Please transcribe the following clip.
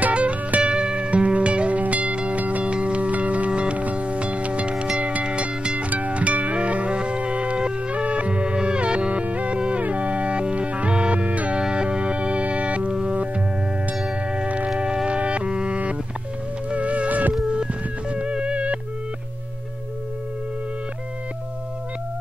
(no speech)